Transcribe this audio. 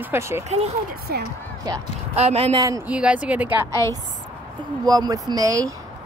Pushy. Can you hold it still? Yeah. And then you guys are going to get a one with me.